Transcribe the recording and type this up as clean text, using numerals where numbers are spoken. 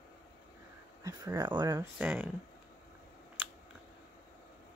I forgot what I was saying.